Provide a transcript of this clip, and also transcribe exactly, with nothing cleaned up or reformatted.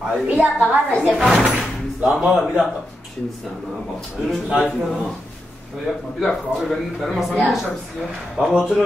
Bir dakika kardeş Sefa. Lan baba bir dakika. Şimdi sen bana bak. Durun, sakin olun. Ya yapma bir dakika abi, benim, benim masamı Ya. niye çarpsın ya? Baba oturun.